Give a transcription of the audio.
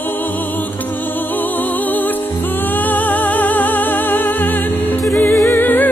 Ventris.